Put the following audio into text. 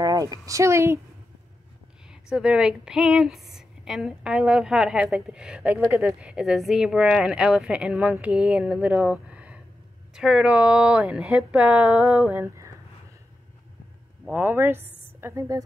Like chilly. So they're like pants, and I love how it has like look at this. It's a zebra, an elephant, and monkey, and a little turtle, and hippo, and walrus, I think that's